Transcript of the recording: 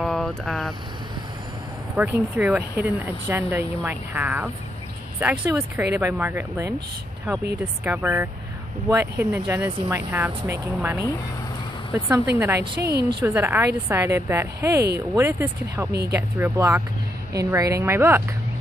Called Working Through a Hidden Agenda You Might Have. This actually was created by Margaret Lynch to help you discover what hidden agendas you might have to making money. But something that I changed was that I decided that, hey, what if this could help me get through a block in writing my book?